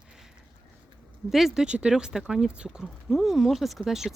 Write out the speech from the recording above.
Десь до 4 стаканів цукру. Ну, можна сказати, що